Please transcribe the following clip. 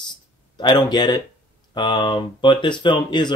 I don't get it. But this film is a